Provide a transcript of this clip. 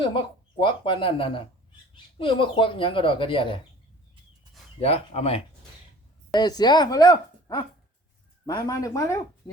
อมาควักปานนั่นน่ะนะ มือมาควักหยังกระดอกกระเดียเลย เดี๋ยวเอาใหม่ เอ้ยเสียมาเร็วเอา มามาหนึ่งมาเร็ว